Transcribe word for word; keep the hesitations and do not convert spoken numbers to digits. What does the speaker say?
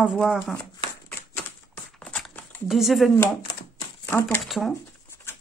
Avoir des événements importants.